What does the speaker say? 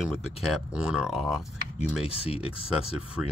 With the cap on or off, you may see excessive